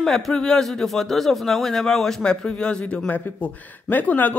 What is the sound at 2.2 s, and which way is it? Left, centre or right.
A man's voice, centre.